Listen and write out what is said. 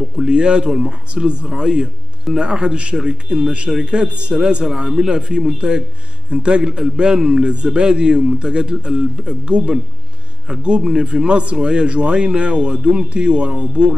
البقوليات والمحاصيل الزراعية. إن الشركات الثلاثة العاملة في إنتاج الألبان من الزبادي ومنتجات الجبن في مصر، وهي جهينة ودومتي وعبور.